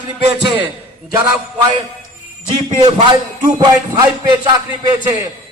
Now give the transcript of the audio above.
পেয়েছে, যারা জিপিএ 2.5 পেয়ে চাকরি পেয়েছে।